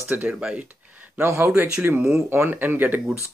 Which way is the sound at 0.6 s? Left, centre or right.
Right.